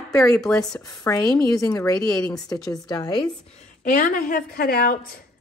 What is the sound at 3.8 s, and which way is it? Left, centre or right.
A woman's voice, left.